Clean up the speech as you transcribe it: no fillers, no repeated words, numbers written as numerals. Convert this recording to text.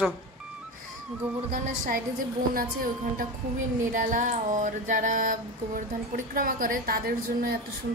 গোবর্ধনের সাইডে যে বন আছে ওইখানটা খুবই নিরালা, আর যারা গোবর্ধন পরিক্রমা করে তাদের জন্য এত সুন্দর।